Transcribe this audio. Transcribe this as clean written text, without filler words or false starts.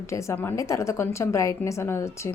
చేసామండి. తర్వాత కొంచెం బ్రైట్నెస్ అనేది వచ్చింది.